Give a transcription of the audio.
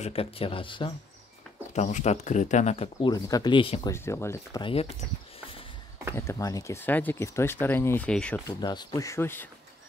Как терраса, потому что открытая, она как уровень, как лесенку сделали этот проект. Это маленький садик, и в той стороне, если я еще туда спущусь.